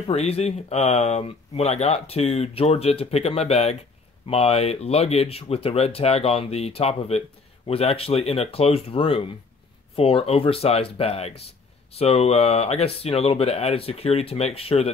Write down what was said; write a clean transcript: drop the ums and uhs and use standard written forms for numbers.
Super easy. When I got to Georgia to pick up my bag, my luggage with the red tag on the top of it was actually in a closed room for oversized bags. So I guess, you know, a little bit of added security to make sure that